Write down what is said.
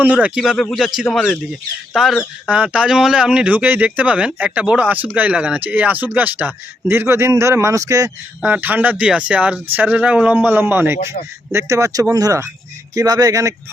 বন্ধুরা কীভাবে বুঝাচ্ছি তোমাদের দিকে। তার তাজমহলে আপনি ঢুকেই দেখতে পাবেন একটা বড় আশুত গাছ লাগানো আছে। এই আশুত গাছটা দীর্ঘদিন ধরে মানুষকে ঠান্ডা দিয়ে আসে। আর স্যারেরাও লম্বা লম্বা অনেক। দেখতে পাচ্ছ বন্ধুরা কিভাবে এখানে।